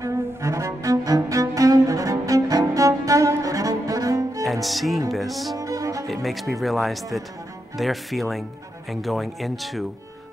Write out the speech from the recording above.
And seeing this, it makes me realize that they're feeling and going into